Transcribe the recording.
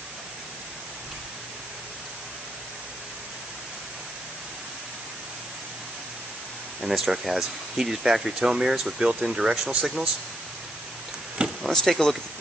And this truck has heated factory tow mirrors with built-in directional signals. Let's take a look at